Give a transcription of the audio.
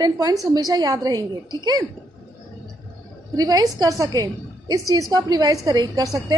Points हमेशा याद रहेंगे, ठीक है। रिवाइज कर सकें इस चीज़ को, आप रिवाइज कर सकते हैं।